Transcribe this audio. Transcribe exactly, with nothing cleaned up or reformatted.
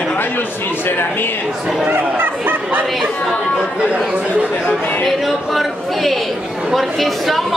Hay un sinceramiento. Por eso. ¿Pero por qué? Porque somos.